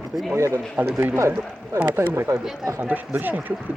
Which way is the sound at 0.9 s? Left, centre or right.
Right.